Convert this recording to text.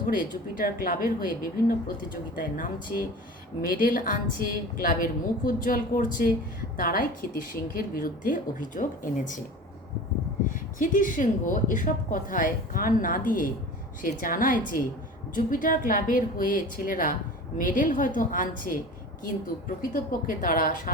ধরে জুপিটার ক্লাবের হয়ে বিভিন্ন প্রতিযোগিতায় নামছে, মেডেল আনছে, ক্লাবের মুখ উজ্জ্বল করছে, তারাই ক্ষিতীশ সিংহের বিরুদ্ধে অভিযোগ এনেছে। ক্ষিতীশ সিংহ এসব কথায় কান না দিয়ে সে জানায় যে জুপিটার ক্লাবের হয়ে ছেলেরা মেডেল হয়তো আনছে, কিন্তু প্রকৃতপক্ষে তারা।